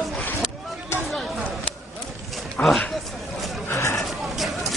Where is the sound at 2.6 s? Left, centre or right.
Left.